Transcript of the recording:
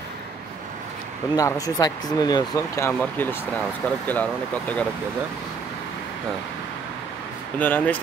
Buni narxi shu 8 million so'm, kam bor, kelishtiramiz. Korobkalari mana katta korobkada. Ha. Bundan ham nechta?